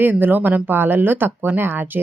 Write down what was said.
ఇందులో మనం పాలల్లో తక్కువనే యాడ్.